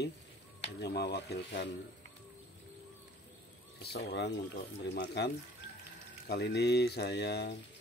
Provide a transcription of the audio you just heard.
Hanya mewakilkan seseorang untuk memberi makan. Kali ini saya